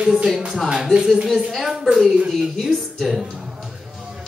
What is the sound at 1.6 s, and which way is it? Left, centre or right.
A man's voice, centre.